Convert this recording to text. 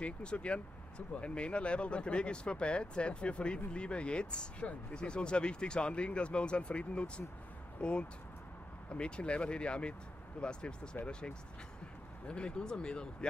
Schenken so gern. Super. Ein Männerleiberl, der Krieg ist vorbei, Zeit für Frieden, Liebe jetzt. Schön. Das ist unser wichtiges Anliegen, dass wir unseren Frieden nutzen. Und ein Mädchenleiberl hätte ich auch mit. Du weißt, wem du das weiterschenkst. Ja, vielleicht unser Mädel. Ja.